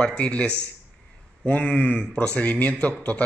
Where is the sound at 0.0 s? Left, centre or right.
Left.